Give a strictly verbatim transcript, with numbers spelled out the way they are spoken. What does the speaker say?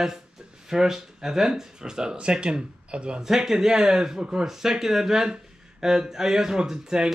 First Advent. First Advent. Second Advent. Second, yeah, yeah, of course. Second Advent. Uh, I just want to thank.